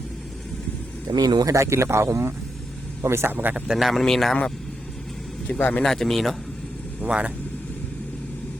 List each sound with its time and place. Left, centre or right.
1.1 s speech: right
3.7 s speech: centre
5.5 s a man's voice: left
5.8 s speech: centre
7.0 s speech: right